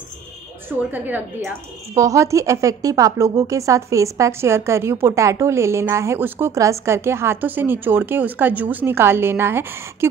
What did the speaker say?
Store करके रख दिया। बहुत ही इफ़ेक्टिव आप लोगों के साथ face pack share कर रही हूँ। पोटैटो ले लेना है, उसको क्रश करके हाथों से निचोड़ के उसका जूस निकाल लेना है।